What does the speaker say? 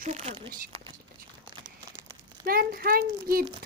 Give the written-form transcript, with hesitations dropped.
Çok az ışık. Ben hangi